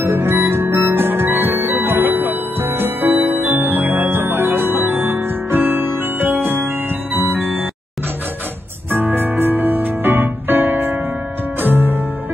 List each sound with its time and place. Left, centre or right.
0.0 s music: right
8.9 s music: right